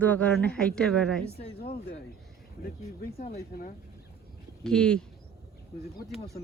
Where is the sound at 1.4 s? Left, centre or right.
Left.